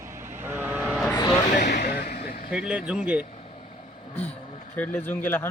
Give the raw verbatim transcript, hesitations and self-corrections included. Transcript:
अं, सोरले अं, खेडले Zunge. खेडले झुंगेला.